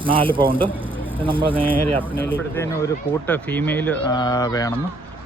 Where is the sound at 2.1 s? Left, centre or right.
Centre.